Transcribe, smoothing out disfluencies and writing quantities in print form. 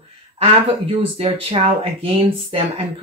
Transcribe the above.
have used their child against them and